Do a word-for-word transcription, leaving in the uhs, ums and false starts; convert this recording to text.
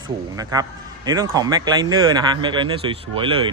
สูงนะครับ ในเรื่องของแม็กไลเนอร์นะฮะแม็กไลเนอร์สวยๆเลย